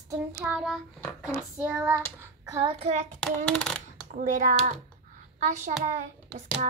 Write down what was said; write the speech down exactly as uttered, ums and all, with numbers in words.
Dusting powder, concealer, color correcting, glitter, eyeshadow, mascara.